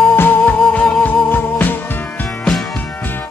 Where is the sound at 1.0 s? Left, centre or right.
Left.